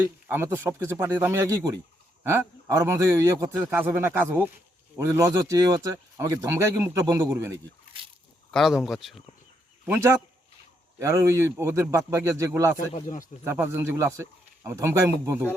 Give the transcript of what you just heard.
আমার তো সব কিছু পাঠিয়ে আমি একই করি। হ্যাঁ, আর মনে হয় ইয়ে করতে কাজ হবে না, কাজ হোক, ওদের লজ হচ্ছে, ইয়ে হচ্ছে, আমাকে ধমকায় কি মুখটা বন্ধ করবে নাকি? কারা ধমকাচ্ছে? পঞ্চায়েত আর ওই ওদের বাদ বাকি যেগুলো আছে, চার পাঁচজন যেগুলো আছে, আমার ধমকায় মুখ বন্ধ।